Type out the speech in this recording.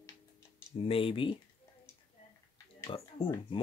Maybe. But, ooh,